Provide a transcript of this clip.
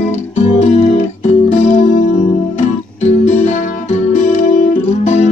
(no speech)